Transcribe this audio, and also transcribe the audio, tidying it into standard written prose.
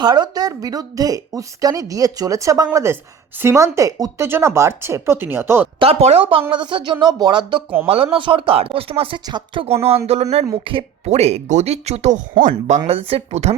ভারতের বিরুদ্ধে উস্কানি দিয়ে চলেছে বাংলাদেশ। সীমান্তে উত্তেজনা বাড়ছে প্রতিনিয়ত। তারপরেও বাংলাদেশের জন্য বরাদ্দ কমালো না সরকার। আগস্ট মাসে ছাত্র গণ আন্দোলনের মুখে পড়ে গদিচ্যুত হন বাংলাদেশের প্রধান।